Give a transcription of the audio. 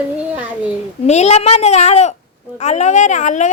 అది. నీళ్ళ మందు కాదు, అలోవెరా.